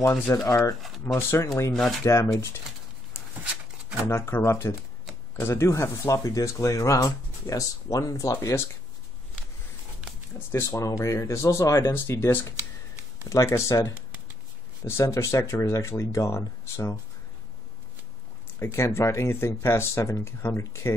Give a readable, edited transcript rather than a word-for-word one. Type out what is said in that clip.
Ones that are most certainly not damaged and not corrupted, because I do have a floppy disk laying around. Yes, one floppy disk. That's this one over here. This is also a high density disk, but like I said, the center sector is actually gone, so I can't write anything past 700K.